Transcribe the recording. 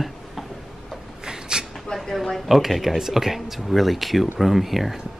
Okay, guys, okay. It's a really cute room here.